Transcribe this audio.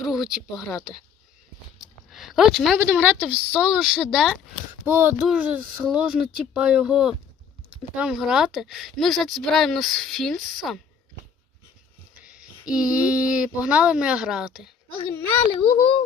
Другу, типу, грати. Коротше, ми будемо грати в соло ШД, бо дуже сложно, типа, його там грати. Ми, кстати, збираємо на Сфінкса. І погнали ми грати. Погнали, угу!